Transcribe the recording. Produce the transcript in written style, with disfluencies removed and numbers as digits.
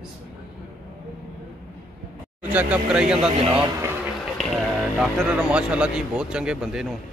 چیک اپ کرائی آندا جناب۔ ڈاکٹر ماشاءاللہ جی بہت چنگے بندے نو۔